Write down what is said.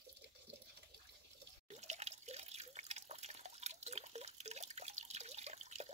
(no speech)